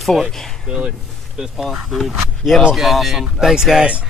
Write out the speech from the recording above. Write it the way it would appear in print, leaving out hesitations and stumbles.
Fork. Hey, Billy, fist pump, dude. Yeah, well, awesome. Thanks, guys.